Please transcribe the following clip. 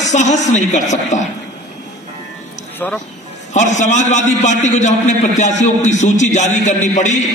साहस नहीं कर सकता। और समाजवादी पार्टी को जब अपने प्रत्याशियों की सूची जारी करनी पड़ी।